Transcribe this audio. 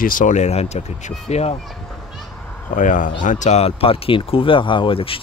Solaire، ها انت كتشوف فيها خويا، ها انت ال parking couvert، ها هو داك.